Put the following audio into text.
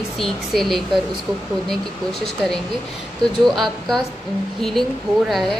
सीख से लेकर उसको खोदने की कोशिश करेंगे तो जो आपका हीलिंग हो रहा है।